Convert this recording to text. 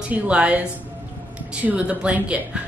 Lies to the blanket.